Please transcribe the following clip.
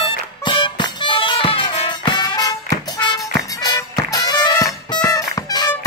(no speech)